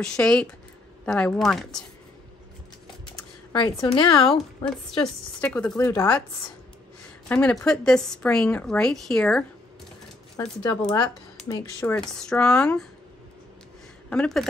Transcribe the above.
Shape that I want. All right, so now let's just stick with the glue dots. I'm going to put this spring right here. Let's double up, make sure it's strong. I'm going to put